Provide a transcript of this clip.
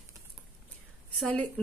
Sale.